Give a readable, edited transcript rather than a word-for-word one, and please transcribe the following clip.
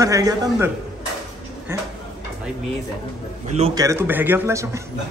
रह गया था अंदर हैं? भाई मेज है ना अंदर। भाई लोग कह रहे तू बह गया फ्लैश में।